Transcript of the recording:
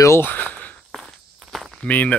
Will mean that